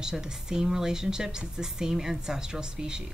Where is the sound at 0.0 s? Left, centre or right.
Centre.